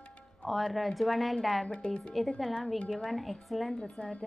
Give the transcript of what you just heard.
or juvenile diabetes, இதுக்கெல்லாம் we give an excellent result.